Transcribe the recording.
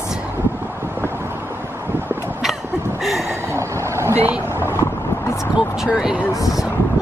The sculpture is